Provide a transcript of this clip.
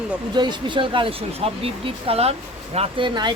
পূজা special collection, সব deep deep colour, রাতে night.